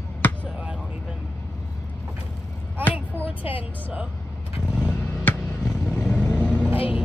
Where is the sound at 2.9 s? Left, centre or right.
Right.